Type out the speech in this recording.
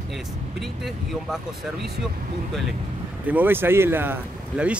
Es brites_servicio.eléctrico. ¿Te movés ahí en la bici?